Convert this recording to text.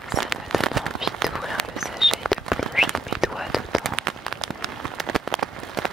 Ça me donne envie d'ouvrir le sachet et de plonger mes doigts dedans.